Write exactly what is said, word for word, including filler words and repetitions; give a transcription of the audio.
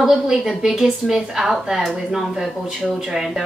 Probably the biggest myth out there with nonverbal children. There